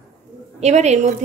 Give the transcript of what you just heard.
এবার এর মধ্যে